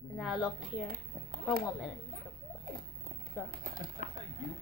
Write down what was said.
And I looked here for 1 minute. So.